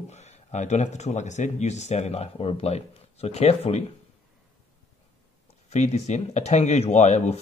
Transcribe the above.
I don't have the tool, like I said, use a Stanley knife or a blade. So carefully feed this in. A 10 gauge wire will